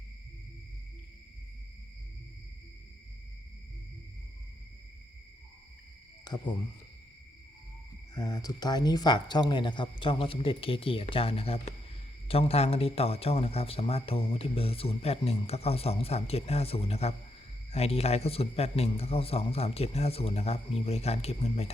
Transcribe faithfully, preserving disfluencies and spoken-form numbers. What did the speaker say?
ครับผม สุดท้ายนี้ฝากช่องเลยนะครับ ช่องพระสมเด็จเกจิอาจารย์นะครับ ช่องทางการติดต่อช่องนะครับ สามารถโทรมาที่เบอร์ ศูนย์ แปด หนึ่ง เก้า เก้า สอง สาม เจ็ด ห้า ศูนย์ นะครับ ไอ ดี ไลน์ก็ ศูนย์ แปด หนึ่ง เก้า เก้า สอง สาม เจ็ด ห้า ศูนย์ นะครับ มีบริการเก็บเงินปลาย